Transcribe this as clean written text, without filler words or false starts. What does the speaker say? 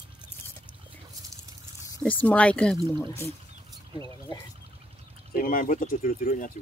Wis mulai gamuk iki. Sing mambut aja jero-jeronya.